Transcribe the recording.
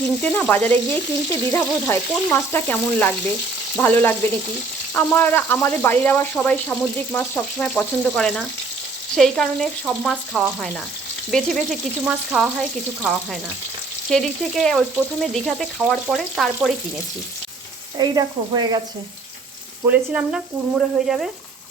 কিনতে না, বাজারে গিয়ে কিনতে দ্বিধাবোধ হয়, কোন মাছটা কেমন লাগবে, ভালো লাগবে নাকি। আমাদের বাড়ির আবার সবাই সামুদ্রিক মাছ সবসময় পছন্দ করে না, সেই কারণে সব মাছ খাওয়া হয় না, বেছে বেছে কিছু মাছ খাওয়া হয়, কিছু খাওয়া হয় না। সেদিক থেকে ওই প্রথমে দীঘাতে খাওয়ার পরে তারপরে কিনেছি। এই দেখো হয়ে গেছে, বলেছিলাম না কুড়মুড়ে হয়ে যাবে।